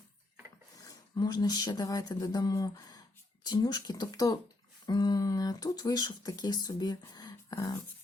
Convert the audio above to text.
Можна ще, давайте додамо тінюшки. Тобто тут вийшов такий собі.